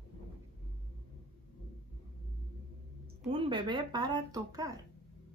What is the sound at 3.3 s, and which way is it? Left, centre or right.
A woman's voice, centre.